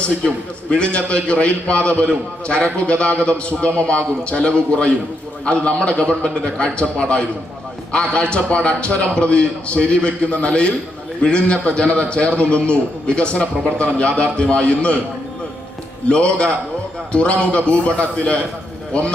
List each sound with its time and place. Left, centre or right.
0.0 s a man's voice: left
16.0 s a man's voice: left